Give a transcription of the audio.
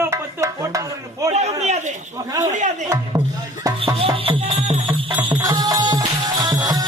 10 போட்டாங்க. போக முடியாது, முடியாது.